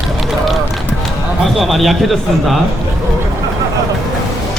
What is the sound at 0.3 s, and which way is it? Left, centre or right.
Run, centre.